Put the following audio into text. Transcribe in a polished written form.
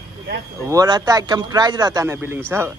वो रहता है कंप्यूटराइज रहता है ना बिलिंग सब।